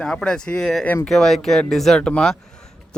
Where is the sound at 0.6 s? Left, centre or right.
Centre.